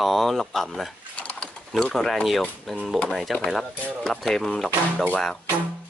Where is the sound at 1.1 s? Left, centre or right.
Left.